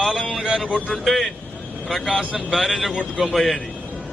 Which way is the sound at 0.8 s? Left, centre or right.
Centre.